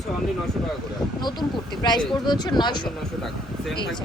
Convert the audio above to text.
Only 900 টাকা করে। নতুন কুর্তি, প্রাইস পড়বে হচ্ছে 900। 900 টাকা, সেম।